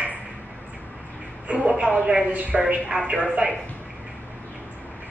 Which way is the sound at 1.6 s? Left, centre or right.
Right.